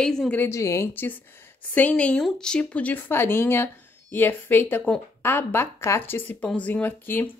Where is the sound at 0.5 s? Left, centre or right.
Left.